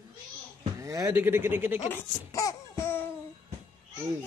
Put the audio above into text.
Dike, dike, dike, dike.